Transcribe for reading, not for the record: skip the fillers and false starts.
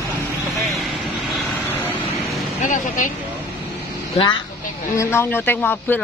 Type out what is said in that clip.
Enggak syuting? Enggak, nyuting mobil.